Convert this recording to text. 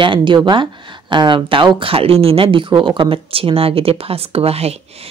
Indioba da·o kal·e nina biko okamatchengna gede first-gipa hai.